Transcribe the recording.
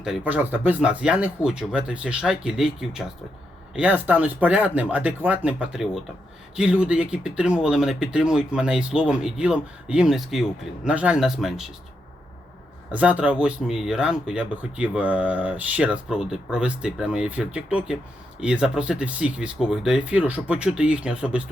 Пожалуйста, без нас. Я не хочу в этой всей шайке-лейке участвовать. Я останусь порядним, адекватним патріотом. Ті люди, які підтримували мене, підтримують мене і словом, і ділом, їм низький уклін. На жаль, нас меншість. Завтра о 8 ранку я би хотів ще раз провести прямий ефір в Тіктокі і запросити всіх військових до ефіру, щоб почути їхню особисту.